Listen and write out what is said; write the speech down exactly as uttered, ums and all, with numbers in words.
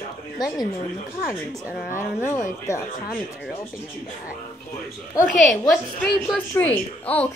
Let me know in the comments. And I don't know if the comments are open or not. Okay, what's three plus three? Oh,